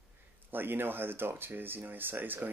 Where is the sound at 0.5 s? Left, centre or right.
Right.